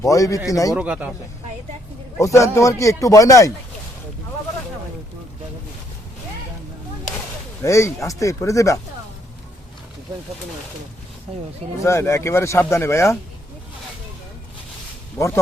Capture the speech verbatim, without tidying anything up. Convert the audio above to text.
ভয় ভীতি নাই। বড় গাতা আছে। হোসেন, তোমার কি একটু ভয় নাই? এই আস্তে পড়ে যাবা হোসেন, একেবারে সাবধানে ভাইয়া, গর্ত।